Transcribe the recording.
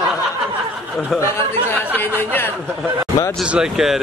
Nakarating sa CNN yan. Madge is like.